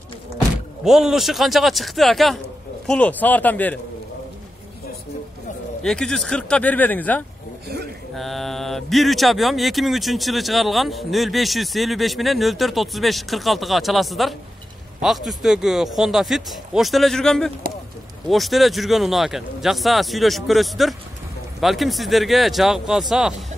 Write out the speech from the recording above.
Болушу канчага чыкты, ака? Пулу сабартан бери. 240ка бербедиңиз, а? 1.3 объем, 2003 жылы чыгарылган. 0555 менен 04 35 46га чаласыздар. Ак түстөгү Honda Fit. Ошто эле жүргөнбү? Ошто эле жүргөн унаа экен. Жакса сүйлөшүп көрөсүздөр. Балким, сиздерге жагып калса.